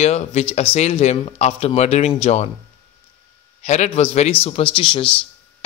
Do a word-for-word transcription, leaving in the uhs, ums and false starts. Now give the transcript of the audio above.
Which assailed him after murdering John. Herod was very superstitious.